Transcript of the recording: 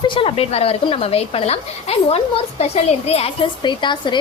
Official update வர வரைக்கும் நம்ம வெயிட் பண்ணலாம். And one more special entry, actress Preetha Suresh.